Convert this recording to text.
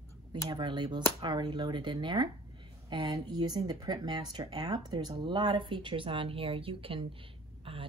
We have our labels already loaded in there. And using the PrintMaster app, there's a lot of features on here. You can